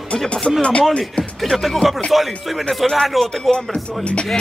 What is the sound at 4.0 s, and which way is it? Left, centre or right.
Speech, left.